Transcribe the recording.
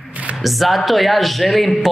Zato ja želim.